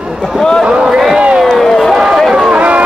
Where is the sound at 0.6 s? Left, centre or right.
Centre.